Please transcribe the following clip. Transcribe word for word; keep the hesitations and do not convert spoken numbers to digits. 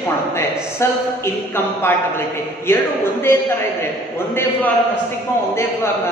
ಮಾಡುತ್ತೆ. Self incompatibility. ಎರಡು ಒಂದೇ ತರ ಇದ್ರೆ, ಒಂದೇ ಫ್ಲವರ್ನ ಸ್ಟಿಗ್ಮಾ, ಒಂದೇ ಫ್ಲವರ್ನ.